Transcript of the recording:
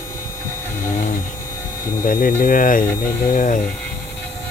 กินไปเรื่อยๆเรื่อยๆ